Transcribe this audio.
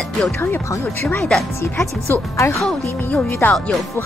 有超越朋友之外的其他情愫。而后黎明又遇到有富。